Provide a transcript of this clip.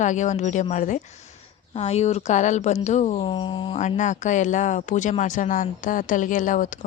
ಹಾಗೆ ಒಂದು ವಿಡಿಯೋ ಮಾಡಿದೆ. ಇವರು ಕಾರಲ್ಲಿ ಬಂದು ಅಣ್ಣ ಅಕ್ಕ ಎಲ್ಲ ಪೂಜೆ ಮಾಡಿಸೋಣ ಅಂತ ತಲೆಗೆಲ್ಲ ಹೊತ್ಕೊಂಡು.